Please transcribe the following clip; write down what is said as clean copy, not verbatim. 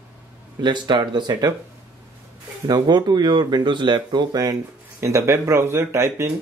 Let's start the setup. Now go to your Windows laptop and in the web browser type in